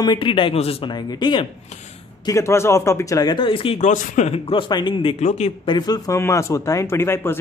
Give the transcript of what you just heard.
Diagnosis बनाएंगे, ठीक है। ठीक है, थोड़ा सा ऑफ टॉपिक चला गया था। इसकी ग्रॉस फाइंडिंग देख लो कि पेरिफेरल फर्म मास होता है इन 25%